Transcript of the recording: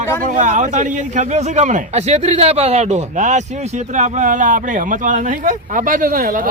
આવતાની એની ખબર છે કે હમણે? આ છેતરી જાય પાછા ડોહા. ના, શિવ ક્ષેત્ર આપણે હેમત વાળા નહીં કોઈ. આ બાજુ જાય.